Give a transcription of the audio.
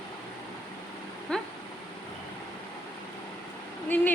നിന്നെ.